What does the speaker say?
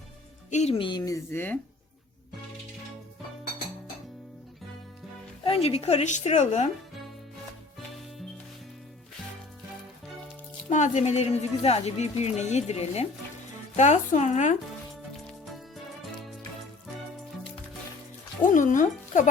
İrmiğimizi önce bir karıştıralım. Malzemelerimizi güzelce birbirine yedirelim. Daha sonra ununu